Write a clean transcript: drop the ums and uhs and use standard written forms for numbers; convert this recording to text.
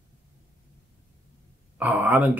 Oh, I done